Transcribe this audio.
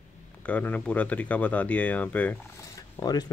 का उन्होंने पूरा तरीका बता दिया यहाँ पे। और इसमें।